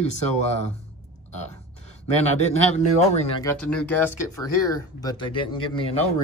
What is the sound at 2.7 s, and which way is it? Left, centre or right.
Speech, centre.